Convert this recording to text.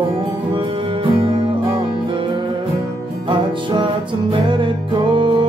Over, under, I try to let it go.